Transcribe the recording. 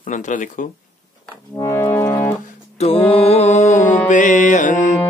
ہن انترا دیکھو۔ توں بے انت۔